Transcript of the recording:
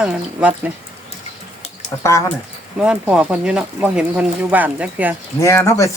วัดนี่ วัดป่าเขาเนี่ย บ่ทันพ้อเพิ่นอยู่เนาะบ่เห็นเพิ่นอยู่บ้านจักเทื่อ เนี่ยเขาไป